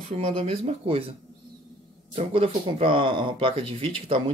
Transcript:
Confirmando a mesma coisa. Então, quando eu for comprar uma placa de vídeo que está muito